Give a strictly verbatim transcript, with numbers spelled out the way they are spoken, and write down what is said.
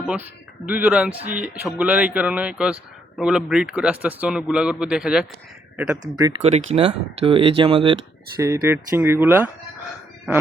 দুই জোড়া আনছি সবগুলোর এই কারণে, কজ ওগুলো ব্রিড করে আস্তে আস্তে অনেকগুলা করবো, দেখা যাক এটাতে ব্রিড করে কিনা। তো এই যে আমাদের সেই রেড চিংড়িগুলা।